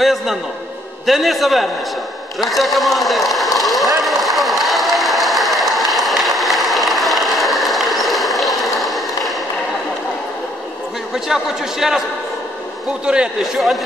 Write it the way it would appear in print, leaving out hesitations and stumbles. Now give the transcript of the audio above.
Визнано Дениса Верниша, гравця команди Геліос. Хоча хочу ще раз повторити, що Андрій.